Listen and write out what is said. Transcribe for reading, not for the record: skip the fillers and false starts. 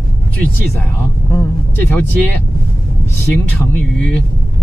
据记载啊，这条街形成于。